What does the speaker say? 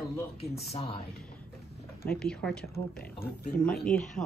Look inside. Might be hard to open. You might need help.